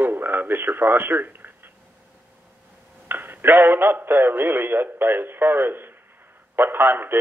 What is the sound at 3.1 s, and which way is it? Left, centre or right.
Speech, right.